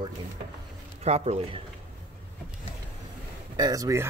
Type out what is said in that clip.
Working properly. As we